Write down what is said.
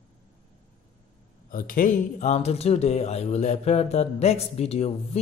Okay, until today, I will appear the next video.